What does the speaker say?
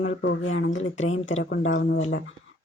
പോവുകയാണെങ്കിൽ ഇത്രയും തിരക്കുണ്ടാവുന്നതല്ല.